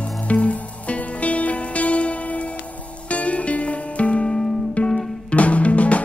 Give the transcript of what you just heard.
(no speech)